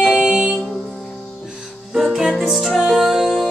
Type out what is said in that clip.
Look at this trophy.